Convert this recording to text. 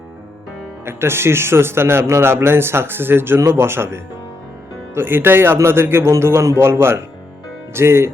একটা শীর্ষস্থানে আপনার আপলাইন সাকসেসের জন্য বসাবে। তো এটাই আপনাদেরকে বন্ধুগণ বলবার যে।